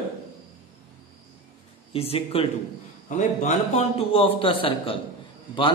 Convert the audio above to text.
Is equal to हमें 1.2 of the circle, 1।